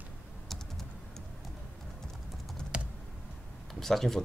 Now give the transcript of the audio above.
I'm searching for